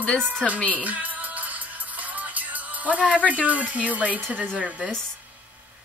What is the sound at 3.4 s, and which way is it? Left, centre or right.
Speech, right.